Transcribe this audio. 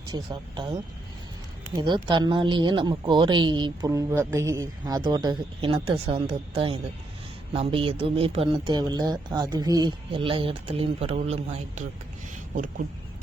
சாப்பிட்டா இது தன்னாலேயே நம்ம கோரை புல் வகை அதோட இனத்தை சார்ந்தது தான் இது. நம்ம எதுவுமே பண்ண தேவையில்ல, அதுவே எல்லா இடத்துலையும் பரவலும் ஆகிட்டுருக்கு. ஒரு.